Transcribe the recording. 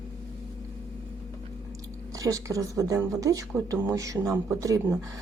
Трішки розведемо водичкою, тому що нам потрібно